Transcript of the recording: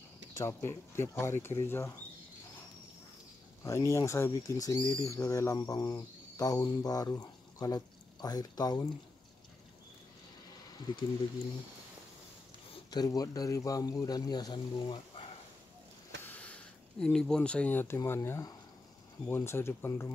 Capek tiap hari kerja. Nah, ini yang saya bikin sendiri sebagai lambang tahun baru. Kalau akhir tahun bikin begini, terbuat dari bambu dan hiasan bunga. Ini bonsainya teman ya, bonsai depan rumah.